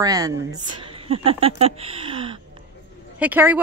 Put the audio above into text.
Friends. Hey, Carrie, what